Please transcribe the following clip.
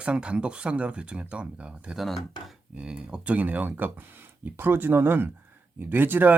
단독 수상자로 결정했다고 합니다. 대단한 업적이네요. 그러니까 이 프로지너는 뇌질환.